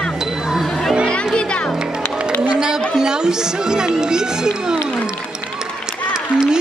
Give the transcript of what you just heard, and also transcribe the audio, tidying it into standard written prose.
Un aplauso grandísimo.